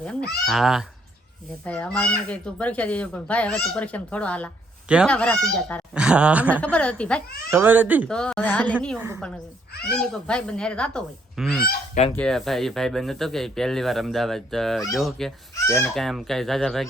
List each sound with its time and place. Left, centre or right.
0.0 s speech: centre
11.6 s goose: left
12.1 s speech: centre